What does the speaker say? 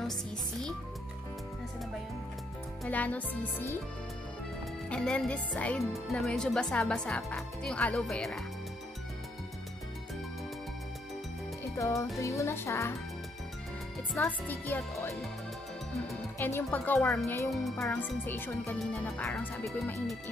CC. Nasaan na ba yun? Melano CC. And then this side na medyo basa-basa pa. Ito yung aloe vera. Ito, tuyo na siya. It's not sticky at all. And yung pagka-warm niya, yung parang sensation kanina na parang sabi ko yung mainit.